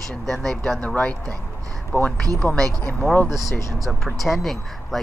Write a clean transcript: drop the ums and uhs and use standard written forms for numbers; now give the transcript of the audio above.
Then they've done the right thing. But when people make immoral decisions of pretending like